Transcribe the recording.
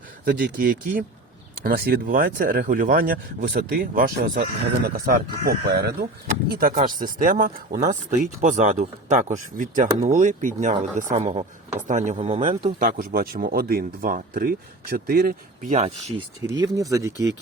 Завдяки якій у нас і відбувається регулювання висоти вашої газонокосарки попереду. І така ж система у нас стоїть позаду. Також відтягнули, підняли до самого останнього моменту. Також бачимо 1, 2, 3, 4, 5, 6 рівнів, завдяки яким